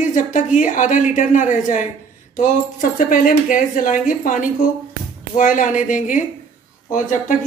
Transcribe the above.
जब तक ये आधा लीटर ना रह जाए। तो सबसे पहले हम गैस जलाएंगे, पानी को बॉयल आने देंगे और जब तक।